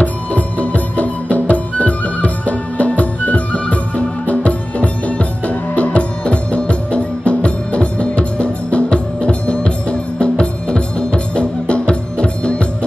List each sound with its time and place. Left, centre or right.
0.0 s music: left